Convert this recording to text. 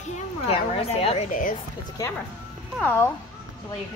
Camera or whatever Cameras, yep. it is. It's a camera. Oh. So you can